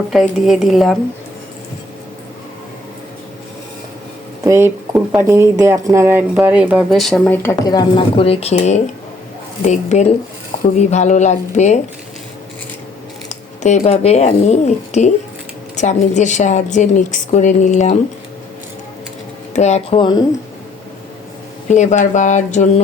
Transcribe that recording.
পুরোটাই দিয়ে দিলাম। তো এই কুরবানির ঈদে আপনারা একবার এভাবে সেমাইটাকে রান্না করে খেয়ে দেখবেন, খুবই ভালো লাগবে। তো এভাবে আমি একটি চামচের সাহায্যে মিক্স করে নিলাম। তো এখন ফ্লেভার বাড়ার জন্য।